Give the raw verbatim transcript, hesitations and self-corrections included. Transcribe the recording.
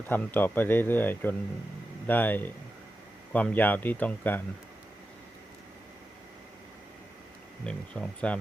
ทำต่อไปเรื่อยๆจน ได้ ความยาวที่ต้องการ หนึ่ง สอง สาม